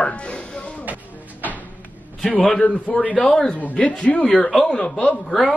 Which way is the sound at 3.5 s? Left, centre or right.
Left.